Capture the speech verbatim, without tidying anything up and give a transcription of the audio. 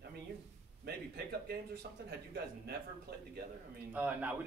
I mean, you maybe pickup games or something? Had you guys never played together? I mean, Uh, nah, we.